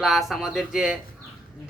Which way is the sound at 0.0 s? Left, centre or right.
Centre.